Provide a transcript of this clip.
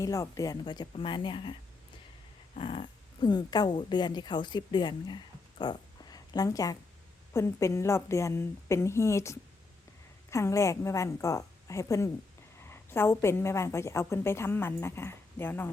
รอบเดือนก็จะประมาณเนี้ยค่ะ เพิ่ง9 เดือนจะเข้า10 เดือนค่ะ ก็หลังจากเพิ่นเป็นรอบเดือนเป็นฮีท ครั้งแรกแม่บ้านก็ให้เพิ่น เซาเป็นแม่บ้านก็จะเอาเพิ่นไปทำหมันนะคะ เดี๋ยวน้อง